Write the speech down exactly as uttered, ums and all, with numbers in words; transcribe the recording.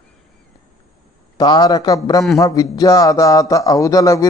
తారక బ్రహ్మ విద్యాదాత ఔదల.